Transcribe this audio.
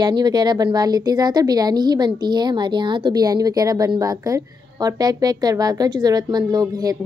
वगैरह बनवा लेते हैं। ज़्यादातर बिरयानी ही बनती है हमारे यहाँ, तो बिरयानी वगैरह बनवा कर और पैक वैक करवा कर जो ज़रूरतमंद लोग हैं।